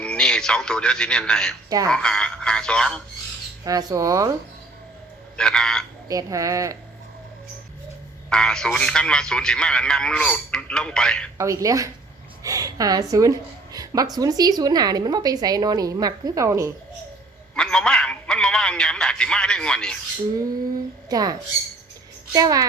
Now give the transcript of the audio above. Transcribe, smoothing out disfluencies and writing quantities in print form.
นี่สองตัวเดี๋ยวสิเน้นให้ จ้ะ เอา5 52 52 85 85 50คันว่าศูนย์สิมาก็นำโลดลงไป เอาอีกแล้ว 50บัก0405นี่มันบ่ไปใส่นอนี่มักคือเก่านี่ มันมา มันมา ยามอาจสิมาได้งวดนี้ อืมจ้ะแต่ว่า